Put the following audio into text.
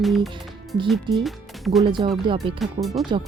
আমি ঘিটি গলে যাওয়া অবধি অপেক্ষা করব। যখন